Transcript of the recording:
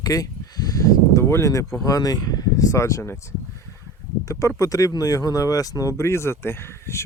Такий доволі непоганий саджанець. Тепер потрібно його на весну обрізати.